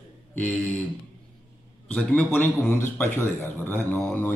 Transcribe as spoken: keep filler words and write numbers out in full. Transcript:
Eh, pues aquí me ponen como un despacho de gas, ¿verdad? No, no.